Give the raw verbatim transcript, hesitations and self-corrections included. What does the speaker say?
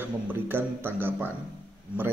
Memberikan tanggapan. Mereka.